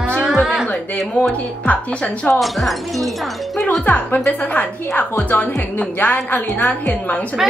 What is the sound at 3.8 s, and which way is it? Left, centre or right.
A woman's voice, left.